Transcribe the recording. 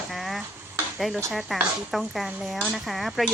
คะ ได้รสชาติตามที่ต้องการแล้วนะคะประโย